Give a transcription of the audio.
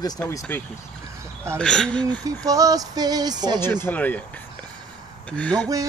Just how he's speaking. I was reading people's faces. Fortune teller, are you? Knowing.